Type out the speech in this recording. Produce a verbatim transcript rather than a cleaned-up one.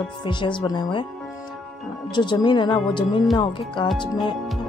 Fishes बने हुए। जो ज़मीन है ना, वो ज़मीन ना होके कांच में।